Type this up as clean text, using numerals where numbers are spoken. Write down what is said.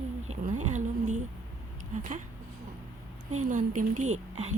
อย่างน้อยอารมณ์ดีนะคะ แน่นอนเต็มที่